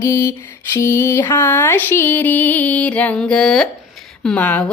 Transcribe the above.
शी हा शिरी रंग. माव.